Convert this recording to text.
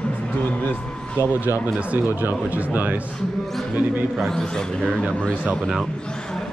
Doing this double jump and a single jump, which is nice. Mini B practice over here. Got Maurice helping out.